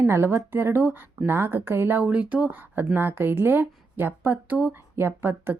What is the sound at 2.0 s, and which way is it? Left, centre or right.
Speech, right.